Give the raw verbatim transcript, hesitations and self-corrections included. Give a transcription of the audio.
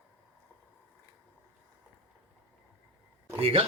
ಈಗ.